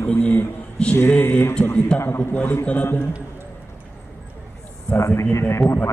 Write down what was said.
Kwenye sherehe mtu akitaka kukualika labda Saa zingine.